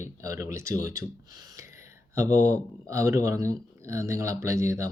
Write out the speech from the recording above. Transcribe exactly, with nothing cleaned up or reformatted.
അവർ വിളിച്ചു ചോദിച്ചു. അപ്പോൾ അവർ പറഞ്ഞു, നിങ്ങൾ അപ്ലൈ ചെയ്താൽ.